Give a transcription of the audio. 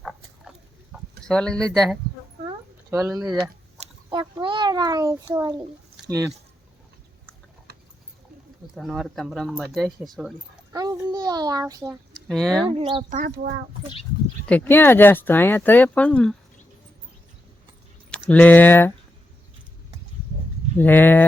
સોલી લીધા હે? સોલી લીધા. એક મેળાની સોલી. એમ પોતાનું વાર્તામાં રમવા જાય છે સોલી. અંજલી આવશે. એમ. અંજલો બાબુ આવશે. તે ક્યાં જાસ તો? અહીંયા તો એ પણ લે લે.